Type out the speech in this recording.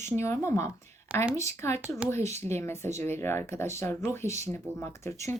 Düşünüyorum ama Ermiş kartı ruh eşliliği mesajı verir arkadaşlar. Ruh eşini bulmaktır. Çünkü